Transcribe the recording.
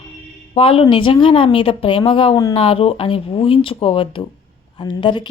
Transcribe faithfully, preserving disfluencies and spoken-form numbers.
వాళ్ళు నిజంగా నా మీద ప్రేమగా ఉన్నారు అని ఊహించుకోవద్దు. అందరికీ.